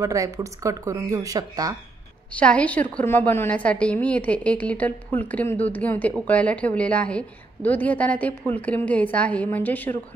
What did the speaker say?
Dry fruits cut करून घेऊ शकता. शाही शिरखुर्मा बनवण्यासाठी मी येथे 1 लिटर फुल क्रीम दूध घेऊन ते उकळायला ठेवलेलं आहे. दूध घेताना ते फुल क्रीम घ्यायचं आहे, म्हणजे.